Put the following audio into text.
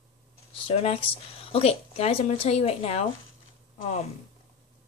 Stonex. Okay, guys, I'm gonna tell you right now.